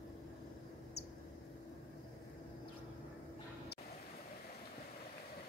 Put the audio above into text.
(no speech)